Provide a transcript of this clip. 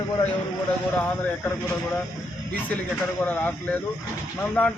కూడా ఎవరు కూడా ఆంధ్ర ఎక్కడ కూడా బీసీలకి ఎక్కడ కూడా రావట్లేదు. మన దాంట్లో.